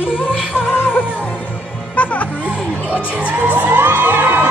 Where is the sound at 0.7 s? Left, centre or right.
Left.